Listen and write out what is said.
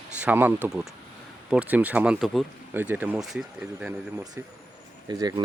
সামান্তপুর, পশ্চিম সামান্তপুর। ওই যে এটা মসজিদ, এই যে দেখেন, এই যে মসজিদ, এই যে।